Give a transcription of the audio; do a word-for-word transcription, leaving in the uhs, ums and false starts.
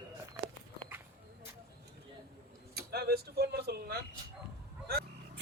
நான் west phone பண்ண சொல்லுங்கண்ணா.